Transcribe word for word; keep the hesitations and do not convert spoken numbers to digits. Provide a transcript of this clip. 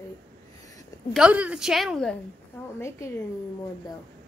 Go to the channel then. I don't make it anymore though.